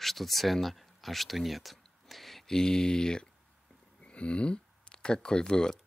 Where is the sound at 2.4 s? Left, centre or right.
Left.